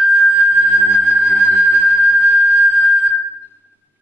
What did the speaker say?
(no speech)